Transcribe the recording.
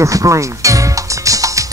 Flame.